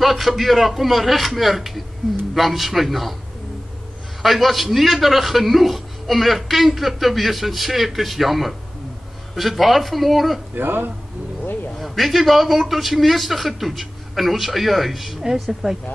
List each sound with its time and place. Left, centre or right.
0.0 s a man's voice: centre
4.2 s a man's voice: centre
10.5 s speech: right
11.8 s a man's voice: centre